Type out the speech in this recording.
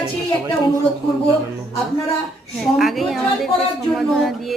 একটা অনুরোধ করব, আপনারা আগেই আমাদেরকে সম্প্রচার করার জন্য সম্বর্ধনা দিয়ে।